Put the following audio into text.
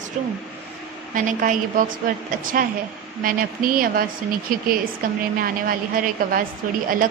Room. मैंने कहा, ये बॉक्स बहुत अच्छा है। मैंने अपनी ही आवाज़ सुनी, क्योंकि इस कमरे में आने वाली हर एक आवाज़ थोड़ी अलग।